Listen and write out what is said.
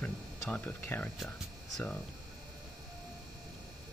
Type of character. So.